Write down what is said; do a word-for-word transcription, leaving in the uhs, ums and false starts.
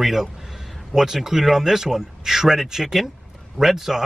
Burrito. What's included on this one? Shredded chicken, red sauce.